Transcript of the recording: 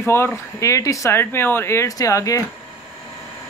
4 8 इस साइड में और 8 से आगे।